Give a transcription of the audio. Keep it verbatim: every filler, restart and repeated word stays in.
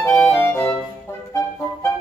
(no speech)